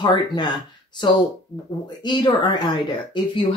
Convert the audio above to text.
Partner. So either or either. If you